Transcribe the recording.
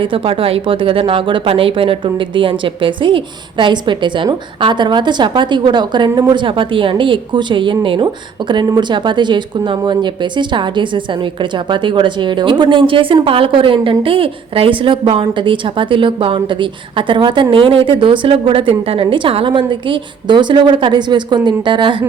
కర్రీతో పాటు అయిపోద్ది కదా, నాకు కూడా పని అయిపోయినట్టు ఉండిద్ది అని చెప్పేసి రైస్ పెట్టేశాను. ఆ తర్వాత చపాతీ కూడా ఒక 2-3 చపాతీ అండి, ఎక్కువ చెయ్యను నేను. ఒక 2-3 చపాతీ చేసుకుందాము అని చెప్పేసి స్టార్ట్ చేసేసాను ఇక్కడ చపాతీ కూడా చేయడం. ఇప్పుడు నేను చేసిన పాలకూర ఏంటంటే రైస్లోకి బాగుంటుంది, చపాతీలోకి బాగుంటుంది. ఆ తర్వాత నేనైతే దోశలోకి కూడా తింటానండి. చాలామందికి దోశలో కూడా కర్రీస్ వేసుకొని తింటారా అని.